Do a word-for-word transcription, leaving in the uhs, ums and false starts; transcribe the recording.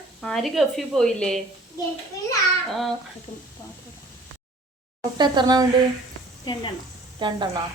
ആര് ഗൾഫിൽ പോയില്ലേ? ആ, മുട്ട എത്ര ഉണ്ട്? രണ്ടെണ്ണം. രണ്ടെണ്ണോ?